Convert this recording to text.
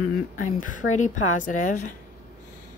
I'm pretty positive.